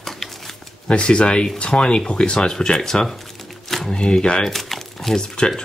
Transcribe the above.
This is a tiny pocket-sized projector, and here you go. Here's the projector.